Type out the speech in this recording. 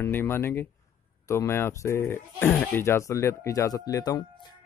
नहीं मानेंगे। तो मैं आपसे इजाज़त लेता हूँ।